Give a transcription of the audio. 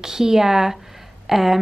Kia.